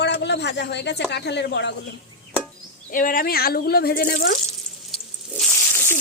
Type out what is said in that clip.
বড়াগুলো ভাজা হয়ে গেছে, কাঁঠালের বড়াগুলো। এবার আমি আলুগুলো ভেজে নেব। একটু।